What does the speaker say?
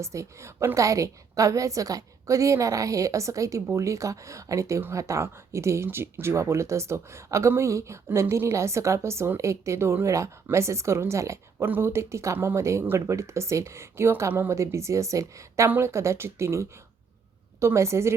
असते, पण काय रे, काव्याचं काय, कधी येणार आहे, असं काही ती बोलली का? आणि तेव्हा आता इथे जीवा बोलत असतो, अगं मी नंदिनीला सकाळपासून 1 ते 2 वेळा मेसेज करून झाला आहे, पण बहुतेक ती कामामध्ये गडबडीत असेल किंवा कामामध्ये बिझी असेल, त्यामुळे कदाचित तिने तो मेसेज.